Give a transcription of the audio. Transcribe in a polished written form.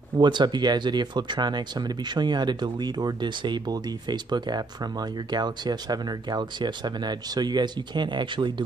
What's up, you guys? Eddie at Fliptroniks. I'm going to be showing you how to delete or disable the Facebook app from your Galaxy S7 or Galaxy S7 Edge. So you guys, you can't actually